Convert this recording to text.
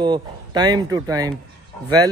Time to time well.